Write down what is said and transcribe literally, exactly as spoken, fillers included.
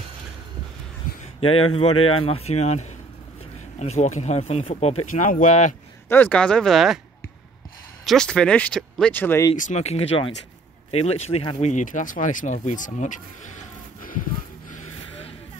Yeah, yeah, everybody, I'm Matthew Man. I'm just walking home from the football pitch now, where those guys over there just finished literally smoking a joint. They literally had weed. That's why they smell of weed so much.